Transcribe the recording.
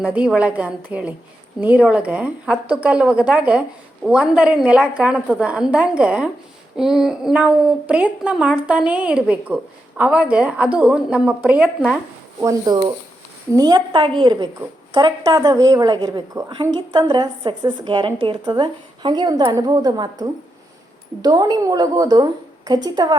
ನದಿ ಒಳಗೆ ಅಂಥೇಳಿ ನೀರೊಳಗೆ 10 ಕಲ್ಲು ಒಗೆದಾಗ ಒಂದರೆ ನೆಲ ಕಾಣ್ತದ ಅಂದಂಗೆ ನಾವು ಪ್ರಯತ್ನ ಮಾಡ್ತಾನೇ ಇರಬೇಕು. ಆವಾಗ ಅದು ನಮ್ಮ ಪ್ರಯತ್ನ ಒಂದು ನಿಯತ್ತಾಗಿ ಇರಬೇಕು, ಕರೆಕ್ಟಾದ ವೇ ಒಳಗಿರಬೇಕು. ಹಂಗಿತ್ತಂದ್ರೆ ಸಕ್ಸಸ್ ಗ್ಯಾರಂಟಿ ಇರ್ತದೆ. ಹಾಗೆ ಒಂದು ಅನುಭವದ ಮಾತು, ದೋಣಿ ಮುಳುಗೋದು ಖಚಿತವಾದ.